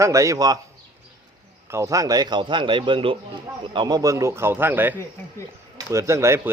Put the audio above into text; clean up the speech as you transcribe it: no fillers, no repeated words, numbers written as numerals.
ทางใดอีพอ เข้าทางใด เข้าทางใด เบิ่งดู เอามาเบิ่งดู เข้าทางใด เปิดจังใดเปิด